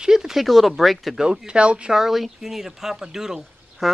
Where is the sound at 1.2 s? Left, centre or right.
Right.